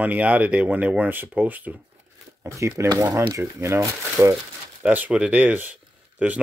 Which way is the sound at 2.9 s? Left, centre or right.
Right.